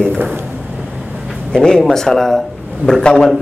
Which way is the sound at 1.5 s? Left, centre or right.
Centre.